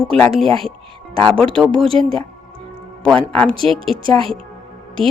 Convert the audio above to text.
भूक लागली आहे, ताबडतोब भोजन द्या. पण आमची एक इच्छा आहे, ती.